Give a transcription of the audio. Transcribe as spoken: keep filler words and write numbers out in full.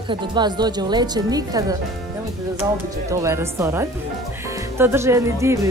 Kad od vas dođe u Leće, nikada nemojte da zaobiđete ovaj restoran. To drže jedni divni.